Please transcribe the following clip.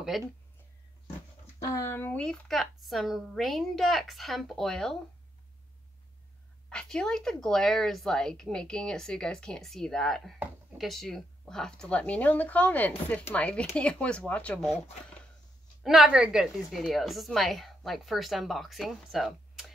COVID. We've got some Raindex hemp oil. I feel like the glare is like making it so you guys can't see that. I guess you will have to let me know in the comments if my video was watchable. I'm not very good at these videos. This is my like first unboxing, so.